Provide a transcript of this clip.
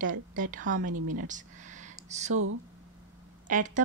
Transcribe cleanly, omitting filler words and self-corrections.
tell that how many minutes. So at the